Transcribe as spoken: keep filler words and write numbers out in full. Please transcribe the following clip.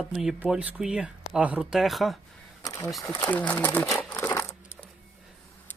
Польської агротеха. Ось такі вони йдуть.